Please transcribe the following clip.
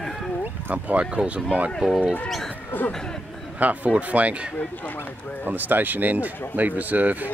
Umpire calls it my ball. Half forward flank on the station end, Mead Reserve.